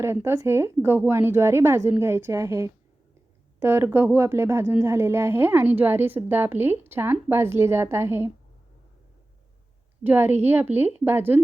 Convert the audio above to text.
पर्यंतच हे गहू आणि ज्वारी भाजून घ्यायचे आहे. तर गहू आपले भाजून झालेले आहे आणि ज्वारीसुद्धा आपली छान भाजली जात आहे. ज्वारीही आपली भाजून.